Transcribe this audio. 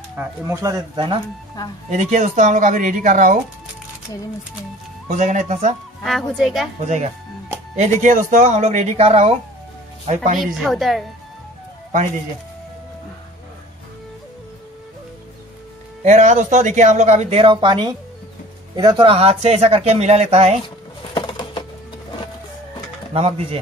हाँ, ये मसाला दे देता है ना? हाँ। ये देखिए दोस्तों, हम लोग अभी रेडी कर रहा हूँ। हो जाएगा ना इतना सा? हाँ, हो जाएगा। हो जाएगा। ये देखिए दोस्तों, हम लोग रेडी कर रहा हूँ। अभी पानी दीजिए। पाउडर। पानी दीजिए। ये रहा दोस्तों, देखिए हम लोग अभी दे रहा हूँ पानी। इधर थोड़ा हाथ से ऐसा करके मिला लेता है। नमक दीजिए।